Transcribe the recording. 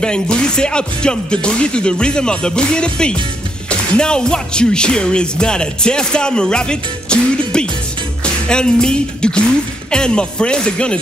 Bang boogie, say up jump the boogie to the rhythm of the boogie to beat. Now what you hear is not a test, I'm a rabbit to the beat. And me, the groove, and my friends are gonna